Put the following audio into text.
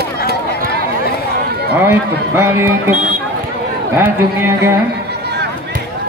Poin kembali untuk Tanjung Niaga.